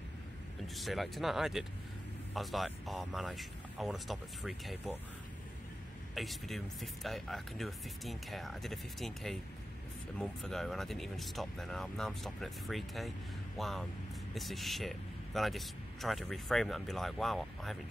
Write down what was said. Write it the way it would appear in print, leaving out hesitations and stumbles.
And just say, like tonight I did. I was like, oh man, I want to stop at 3K, but I used to be doing 50, I can do a 15K. I did a 15K a month ago and I didn't even stop then. Now I'm stopping at 3K. Wow, this is shit. Then I just try to reframe that and be like, wow, I haven't